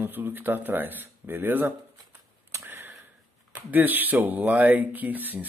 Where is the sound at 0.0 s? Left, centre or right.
Right.